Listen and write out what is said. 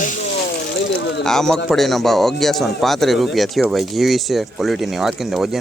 આ મગફળીનો ભાવ 1135 રૂપિયા થયો ભાઈ. જેવી છે ક્વોલિટીની વાત કરીએ તો વજન.